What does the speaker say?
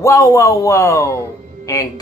Whoa, whoa, whoa. And